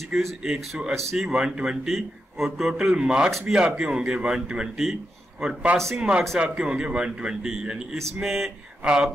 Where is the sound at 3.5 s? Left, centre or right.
Centre.